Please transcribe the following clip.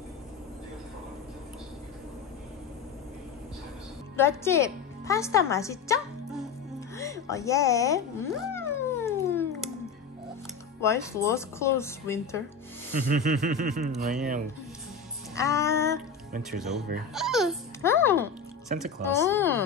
루아집 파스타 맛있죠? 어, 예. Why is Lost close winter? Oh yeah, 아, winter's over. Santa Claus.